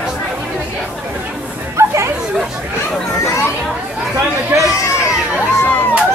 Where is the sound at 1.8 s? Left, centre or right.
Right.